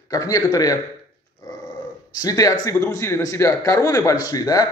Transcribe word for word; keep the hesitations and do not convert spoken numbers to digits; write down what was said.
Как некоторые э, святые отцы водрузили на себя короны большие, да?